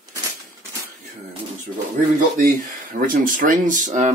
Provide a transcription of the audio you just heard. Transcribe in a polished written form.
Okay, what else we got? We've even got the original strings.